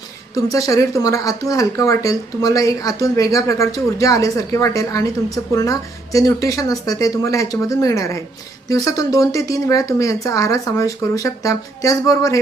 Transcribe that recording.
तुमचं शरीर तुम्हाला आतून हलकं वाटेल, तुम्हाला एक आतून वेगळ्या प्रकारची ऊर्जा आल्यासारखी वाटेल आणि तुमचं पूर्ण जे न्यूट्रिशन असतं ते तुम्हाला ह्याच्यामधून मिळणार आहे. दिवसातून 2 ते 3 वेळा तुम्ही ह्याचा आहारात समावेश करू शकता. त्याचबरोबर हे